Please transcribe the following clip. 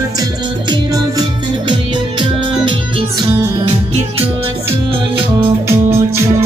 चलो तेरो भीतर कोई कामी ईसा कितो सोलो।